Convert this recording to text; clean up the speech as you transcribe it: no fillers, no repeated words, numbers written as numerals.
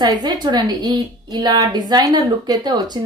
సైజే చూడండి, ఇలా designer look అయితే వచ్చింది.